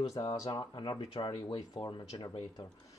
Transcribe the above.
Used as an arbitrary waveform generator.